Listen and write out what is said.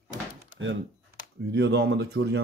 Agar video davomida ko'rgan.